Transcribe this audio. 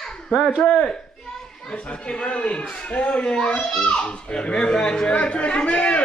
Patrick! Christmas came early. Hell yeah. Come here, Patrick. Patrick, come here.